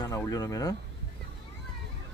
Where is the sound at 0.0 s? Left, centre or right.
Centre.